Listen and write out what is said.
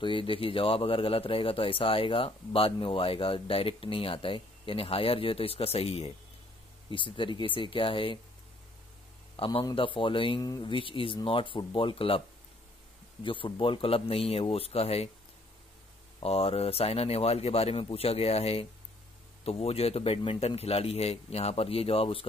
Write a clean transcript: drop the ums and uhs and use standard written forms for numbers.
तो ये देखिए जवाब अगर गलत रहेगा तो ऐसा आएगा, बाद में वो आएगा, डायरेक्ट नहीं आता है, यानी हायर जो है तो इसका सही है। इसी तरीके से क्या है, among the following which is not football club, जो फुटबॉल क्लब नहीं है वो उसका है। और साइना नेहवाल के बारे में पूछा गया है तो वो जो है तो बैडमिंटन खिलाड़ी है, यहाँ पर ये जवाब उसका।